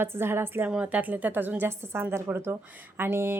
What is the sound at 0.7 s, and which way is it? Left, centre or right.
A woman's voice, centre.